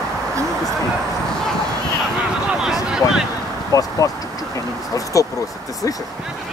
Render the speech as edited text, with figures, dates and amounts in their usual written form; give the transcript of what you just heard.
Они быстрее. Если в плане пас-пас, чук-чук, они быстрее. Вот кто просит, ты слышишь?